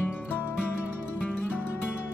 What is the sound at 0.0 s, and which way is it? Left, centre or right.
Music, left.